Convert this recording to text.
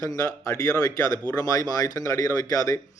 അടിയറ വയ്ക്കാതെ, പൂർണ്ണമായും ആയുധങ്ങൾ അടിയറ വയ്ക്കാതെ.